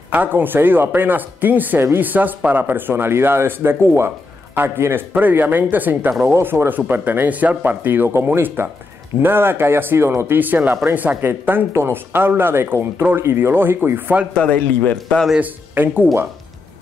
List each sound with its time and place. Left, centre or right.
0.1 s speech: right
14.3 s a man's voice: centre
15.4 s speech: right